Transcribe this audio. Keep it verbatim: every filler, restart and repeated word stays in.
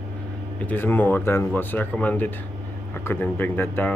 It is more than what's recommended. I couldn't bring that down.